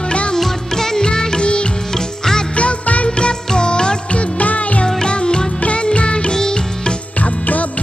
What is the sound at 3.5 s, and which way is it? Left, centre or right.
Music, left.